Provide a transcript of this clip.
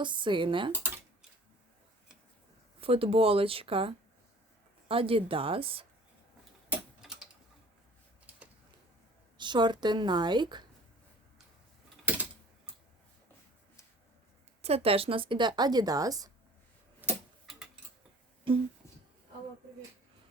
Лосини, футболочка Adidas, шорти Nike. Це теж у нас іде Adidas. Алло, привіт.